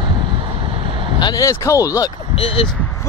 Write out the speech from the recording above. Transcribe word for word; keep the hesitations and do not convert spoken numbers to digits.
And it is cold, look, it is.